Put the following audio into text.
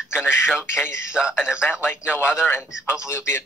Going to showcase an event like no other, and hopefully it'll be a